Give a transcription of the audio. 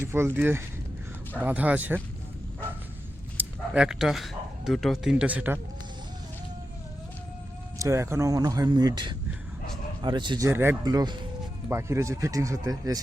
ত্রিপল দিয়ে বাঁধা আছে, একটা দুটো তিনটে সেটা। তো এখনও মনে হয় মিড আর হচ্ছে যে র্যাকগুলো বাকি রয়েছে ফিটিংস হতে।